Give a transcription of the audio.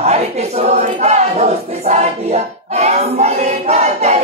हर किशोर का दोस्त साथिया।